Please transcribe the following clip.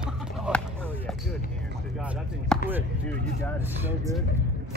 Oh, hell yeah, good hands, dude. God, that thing's quick. Dude, you got it so good.